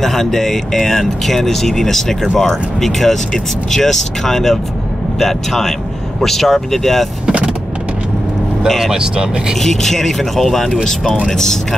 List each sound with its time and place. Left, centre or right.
0.0 s speech: centre
8.6 s speech: centre
8.9 s speech: centre
9.6 s speech: centre